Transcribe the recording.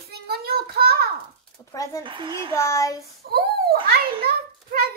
On your car. A present for you guys. Oh, I love presents.